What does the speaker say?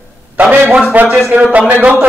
તમે goods purchase કર્યો, તમને ગમતો.